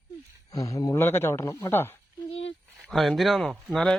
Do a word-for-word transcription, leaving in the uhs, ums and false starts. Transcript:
ആ, മുള്ളലൊക്കെ ചവിട്ടണം കേട്ടാ. ആ, എന്തിനാന്നോ? എന്നാലേ.